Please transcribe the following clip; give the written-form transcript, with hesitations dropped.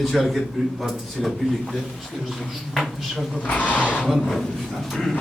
Milliyetçi Hareket Partisi ile birlikte Dışarıda. Tamam mı?